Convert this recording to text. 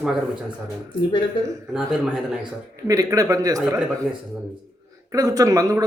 మాగారం వచ్చాను సార్ నేను. నీ పేరు? నా పేరు మహేంద్ర నాయక్ సార్. మీరు ఇక్కడే పని చేస్తారా? ఇక్కడే పని చేస్తాను సార్. ఇక్కడే కూర్చొని మందు కూడా.